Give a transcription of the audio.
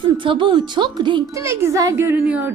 Tabağı çok renkli ve güzel görünüyordu.